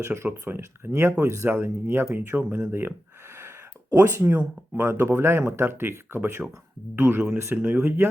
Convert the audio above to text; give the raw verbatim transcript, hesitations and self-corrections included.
Лише шрот соняшника. Ніякої зелені, ніякої нічого ми не даємо. Осінню додаємо тертий кабачок. Дуже вони сильно його їдять.